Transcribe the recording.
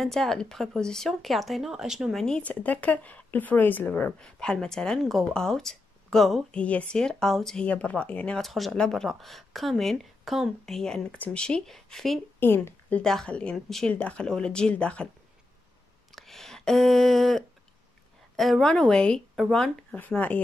نتاع ال préposition كيعطينا اشنو معنيت داك ال phrasal verb، بحال مثلا go out، go هي سير، out هي برا، يعني غتخرج على برا. Come in، come هي انك تمشي، فين؟ In لداخل، يعني تمشي لداخل او تجي لداخل. Run away، run عرفنا.